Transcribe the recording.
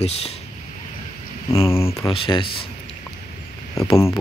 Proses.